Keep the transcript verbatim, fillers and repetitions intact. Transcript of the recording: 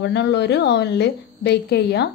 ഓവനുള്ളവർ ഓവനിൽ ബേക്ക് ചെയ്യുക.